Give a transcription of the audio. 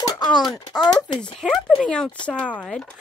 What on earth is happening outside?